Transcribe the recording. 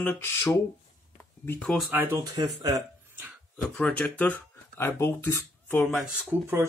Not show because I don't have a projector. I bought this for my school project.